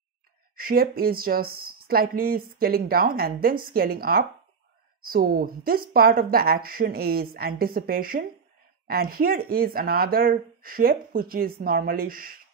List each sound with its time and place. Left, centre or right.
0.6 s speech: right